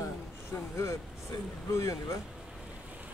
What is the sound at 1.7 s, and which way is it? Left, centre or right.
Speech, left.